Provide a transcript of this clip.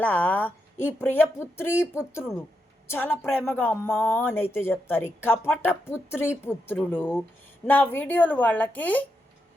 అలా ఈ ప్రియపుత్రీ పుత్రులు చాలా ప్రేమగా అమ్మా అని అయితే చెప్తారు. ఈ కపట పుత్రీ పుత్రులు నా వీడియోలు వాళ్ళకి.